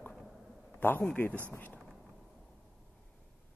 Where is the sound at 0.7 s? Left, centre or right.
Left.